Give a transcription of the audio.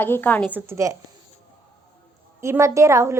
ಕಾಣಿಸುತ್ತಿದೆ. ಈ ಮಧ್ಯೆ ರಾಹುಲ್.